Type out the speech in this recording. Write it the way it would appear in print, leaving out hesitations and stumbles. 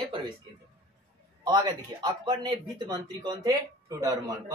प्रवेश किए थे। अब आगे देखिए, अकबर ने वित्त मंत्री कौन थे? टोडरमल।